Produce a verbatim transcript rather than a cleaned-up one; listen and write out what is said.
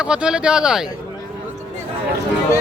কত হলে দেওয়া যায়?